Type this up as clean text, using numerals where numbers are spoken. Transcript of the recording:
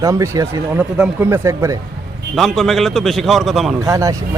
দাম বেশি আছে, অন্য তো দাম কমেছে একবারে। দাম কমে গেলে তো বেশি খাওয়ার কথা মানুষ। খায় না।